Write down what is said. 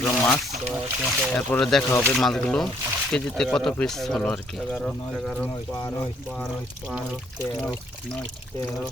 মাছ। এরপরে দেখা হবে মাছগুলো কেজিতে কত পিস হলো আর কি। 11, 11, 12, 12, 12, 13, 13।